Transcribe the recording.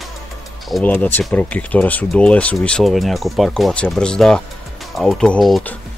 Ovládacie prvky, ktoré sú dole, sú vyslovene ako parkovacia brzda, autohold.